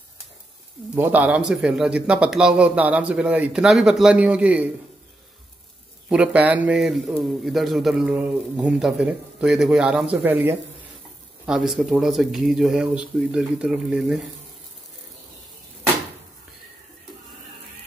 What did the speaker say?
बहुत आराम से फैल रहा है, जितना पतला होगा उतना आराम से फैलेगा, इतना भी पतला नहीं हो कि पूरे पैन में इधर से उधर घूमता फिरे। तो ये देखो ये आराम से फैल गया। आप इसका थोड़ा सा घी जो है उसको इधर की तरफ ले लें।